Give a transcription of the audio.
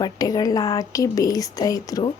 ಬಟ್ಟೆಗಳನ್ನ ಹಾಕಿ ಬೇಯಿಸ್ತಾಯಿದ್ರು.